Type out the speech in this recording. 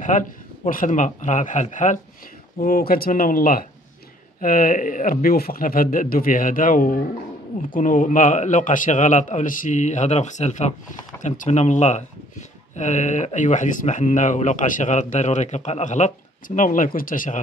بحال، والخدمة راها بحال بحال. وكنتمنى من الله ربي يوفقنا في هذا ال devis هذا، ونكونوا ما لو وقع شي غلط او شي هضره مختلفة، كنتمنى من الله اي واحد يسمح لنا، ولو وقع شي غلط ضروري كيوقع الاغلاط، نتمنى من الله يكون حتى شي غلط.